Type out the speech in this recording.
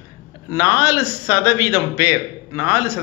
4% பேர், 4.